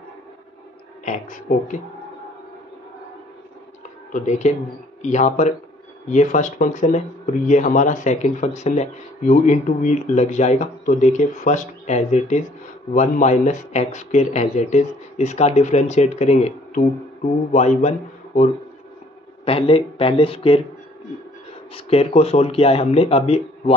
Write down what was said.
x। Okay, तो देखिए यहाँ पर ये फर्स्ट फंक्शन है और ये हमारा सेकंड फंक्शन है, u into we लग जाएगा। तो देखिए first as it is 1 minus x square as it is, इसका डिफ्रेंशिएट करेंगे तो 2y1 और पहले स्क्वायर को सोल्व किया है हमने, अभी।